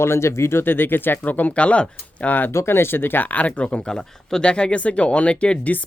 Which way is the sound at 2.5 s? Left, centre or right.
Left.